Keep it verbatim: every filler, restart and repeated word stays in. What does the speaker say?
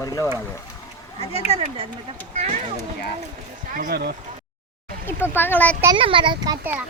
ஒரு கிலோ வரும் அது. இப்போ பார்க்கலாம், தென்னை மரம் காட்டலாம்.